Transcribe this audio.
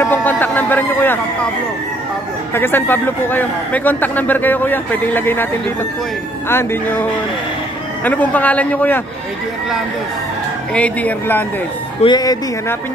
Ano pong contact number niyo, kuya? San Pablo. Pablo. Taga San Pablo po kayo. May contact number kayo, kuya? Pwedeng ilagay natin dito. Ko eh. Ah, hindi nyo. Ano pong pangalan niyo, kuya? Eddie Hernandez. Eddie Hernandez. Kuya Eddie, hanapin.